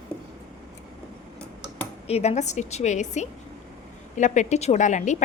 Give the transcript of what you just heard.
ఈ విధంగా స్టిచ్ వేసి ఇలా పెట్టి చూడాలండి.